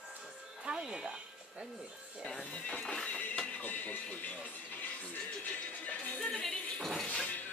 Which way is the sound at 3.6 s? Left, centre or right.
Left.